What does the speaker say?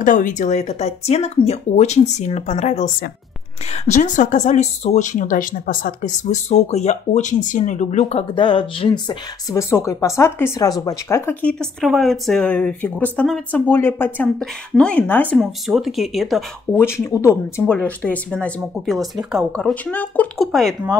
Когда увидела этот оттенок, мне очень сильно понравился. Джинсы оказались с очень удачной посадкой, с высокой. Я очень сильно люблю, когда джинсы с высокой посадкой, сразу бочка какие-то скрываются, фигура становится более подтянутой. Но и на зиму все-таки это очень удобно. Тем более, что я себе на зиму купила слегка укороченную куртку, поэтому